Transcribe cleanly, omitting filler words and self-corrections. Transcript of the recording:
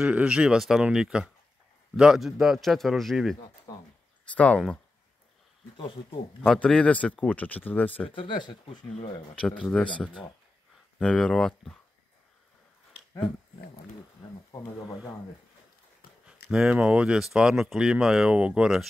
Živa stanovnika. Da četvero živi. Da, stalno. Stalno. I to su tu. A 30 kuća, 40. 40 kućnih brojeva. 40. 41, 2. Nevjerovatno. Nema ljudi, nema kome dobar dan reći. Nema, ovdje je stvarno klima je ovo gore.